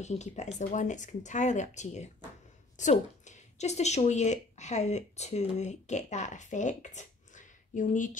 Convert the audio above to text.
You can keep it as the one, it's entirely up to you. So just to show you how to get that effect, you'll need